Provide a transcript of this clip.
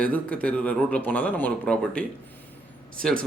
எதிர்க்க தெரிகிற ரோட்டில் போனால் தான் நம்ம ஒரு ப்ராப்பர்ட்டி சேல்ஸ்.